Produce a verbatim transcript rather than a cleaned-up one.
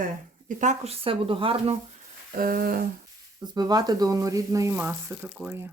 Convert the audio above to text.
І також все буду гарно е, збивати до однорідної маси такої.